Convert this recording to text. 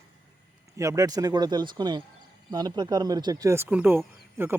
ఈ అప్డేట్స్ అన్ని కూడా తెలుసుకుని దాని ప్రకారం మీరు చెక్ చేసుకుంటూ ఈ యొక్క.